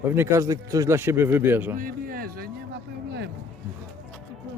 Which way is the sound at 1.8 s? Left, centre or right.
Right.